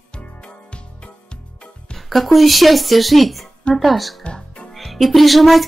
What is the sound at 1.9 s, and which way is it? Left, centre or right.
Speech, centre.